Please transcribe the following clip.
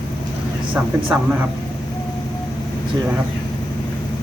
ซ้ำเป็นซ้ำนะครับ โอเคนะครับ